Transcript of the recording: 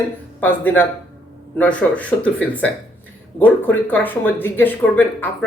5 দিনার 970 ফিলসে। Gold খরিদ করার সময় জিজ্ঞেস করবেন আপনার।